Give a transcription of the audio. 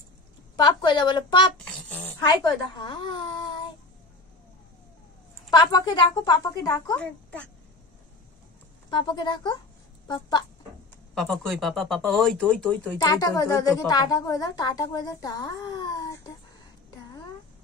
পাপ করে দাও, বলো পাপ, হাই করে দাও, হাই। পাপাকে ডাকো, পাপাকে ডাকো, পাপাকে ডাকো, পাপা। পাপা কই? পাপা, পাপা ওই তো, ওই তো, ওই তো, টাটা করে দাও, দেখি টাটা করে দাও, টাটা করে দাও, টাটা।